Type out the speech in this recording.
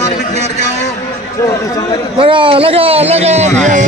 लगा लगा लगा।